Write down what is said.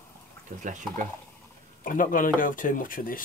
There's less sugar. I'm not going to go too much of this.